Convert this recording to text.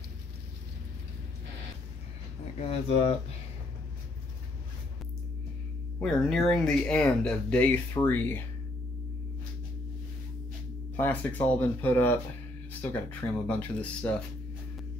That guy's up. We are nearing the end of day 3. Plastic's all been put up. Still got to trim a bunch of this stuff.